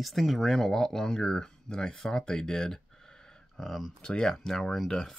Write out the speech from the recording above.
These things ran a lot longer than I thought they did. So yeah, now we're into